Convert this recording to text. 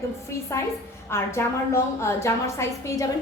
একদম free size. আর জামার long, জামার সাইজ পেয়ে যাবেন।